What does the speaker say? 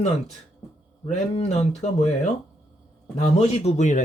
Remnant가 뭐예요? 나머지 부분이라.